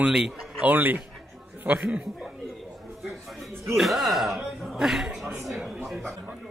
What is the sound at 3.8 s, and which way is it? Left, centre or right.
Speech, centre.